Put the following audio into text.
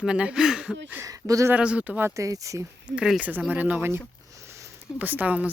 Мене. Буду зараз готувати ці крильця замариновані. Поставимо.